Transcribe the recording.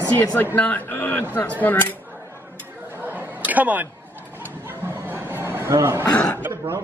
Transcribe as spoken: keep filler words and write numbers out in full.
See, it's like not, uh, it's not spun right. Come on. Uh.